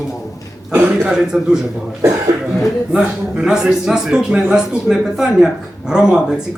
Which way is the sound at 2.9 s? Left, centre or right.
Centre.